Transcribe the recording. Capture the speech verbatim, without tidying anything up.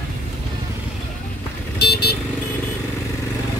(no speech)